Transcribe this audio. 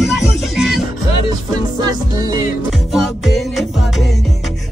خارج في نصاص الليل. Va bene va bene.